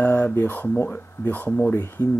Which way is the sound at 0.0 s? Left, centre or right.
Left.